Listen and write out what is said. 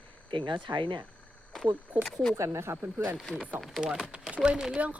เก่งก็ใช้เนี่ย ควบคู่กันนะคะเพื่อนๆนี่สองตัวช่วยในเรื่อง